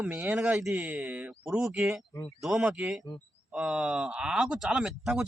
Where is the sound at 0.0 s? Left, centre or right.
Centre.